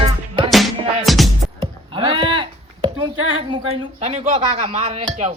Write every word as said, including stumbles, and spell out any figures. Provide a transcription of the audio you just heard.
મારે નહીં મેળ આવે. હવે તું ક્યાં હેક મુકાઈનું? તમે કહો કાકા, મારે નથી કેવું.